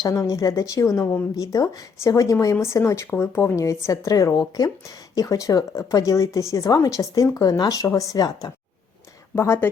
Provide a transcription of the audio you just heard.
Шановні глядачі, у новому відео. Сьогодні моєму синочку виповнюється 3 роки і хочу поділитися із вами частинкою нашого свята. Багато